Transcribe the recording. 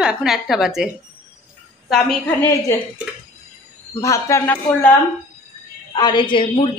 এখন 1টা বাজে। তো আমি এখানে এই যে ভাত রান্না করলাম, আর এই যে মুরগি।